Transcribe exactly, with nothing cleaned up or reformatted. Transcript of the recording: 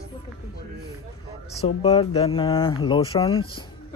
Soap bar, then uh, lotions.